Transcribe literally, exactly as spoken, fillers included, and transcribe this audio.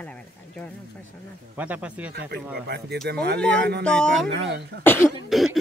La verdad, yo en lo personal. ¿Cuántas pastillas te has tomado? Para sentirte mal ya no necesitas nada.